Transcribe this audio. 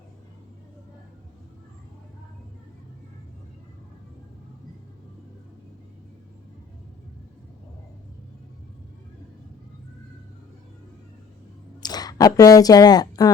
আপনারা যারা